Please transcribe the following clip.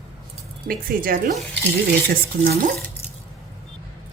Mixie జార్లో ఇవి వేసేసుకుందాము.